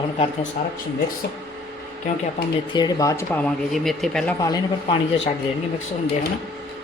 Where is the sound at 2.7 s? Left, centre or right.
Centre.